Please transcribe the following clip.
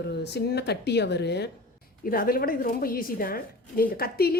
ஒரு சின்ன கட்டியாக வரும். இது அதில் விட இது ரொம்ப ஈஸி தான். நீங்கள் கத்தியிலே.